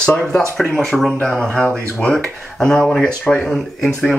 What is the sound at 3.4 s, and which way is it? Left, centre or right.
Speech, centre.